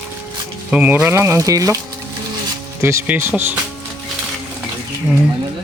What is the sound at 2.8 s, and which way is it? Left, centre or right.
Speech, right.